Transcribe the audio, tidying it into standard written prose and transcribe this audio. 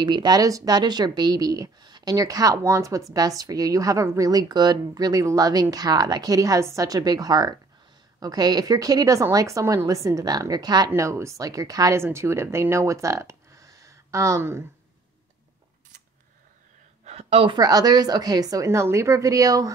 That is your baby. And your cat wants what's best for you. You have a really good, really loving cat. That kitty has such a big heart. Okay? If your kitty doesn't like someone, listen to them. Your cat knows. Like, your cat is intuitive. They know what's up. Oh, for others, okay, so in the Libra video,